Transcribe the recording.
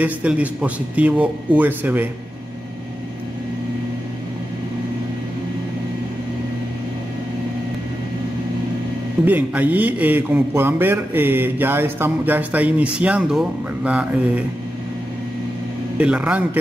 Desde el dispositivo USB. Bien, allí como puedan ver, ya está iniciando, ¿verdad? El arranque.